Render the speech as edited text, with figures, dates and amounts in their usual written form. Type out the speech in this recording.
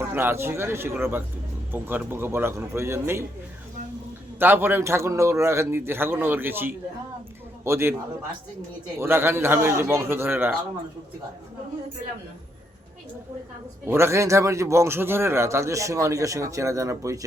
ঘটনা আছে সেখানে, সেগুলো পুঙ্খানুপুঙ্খ বলার কোনো প্রয়োজন নেই। তারপরে আমি ঠাকুরনগর ওড়াকান্দিতে ঠাকুরনগর গেছি। ওদের ওড়াকান্দি ধামের যে বংশধরেরা, ওড়াকান্দি ধামের যে বংশধরেরা, তাদের সঙ্গে অনেকের সঙ্গে চেনা জানা পরিচয়।